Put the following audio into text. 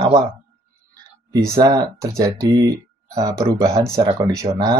Awal bisa terjadi perubahan secara kondisional.